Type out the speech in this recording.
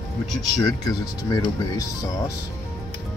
Which it should, because it's tomato-based sauce.